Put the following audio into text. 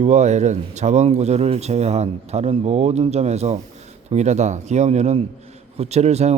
U와 L은 자본구조를 제외한 다른 모든 점에서 동일하다. 기업유는 부채를 사용.